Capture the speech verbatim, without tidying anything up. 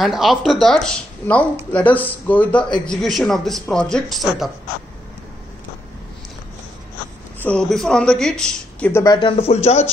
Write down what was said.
And after that, now let us go with the execution of this project setup. So before on the kit, keep the battery under full charge.